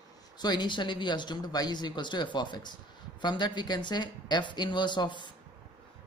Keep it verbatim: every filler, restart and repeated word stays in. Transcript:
So initially we assumed y is equals to f of x. From that we can say f inverse of